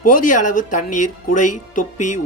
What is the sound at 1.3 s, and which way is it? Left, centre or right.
Speech, left.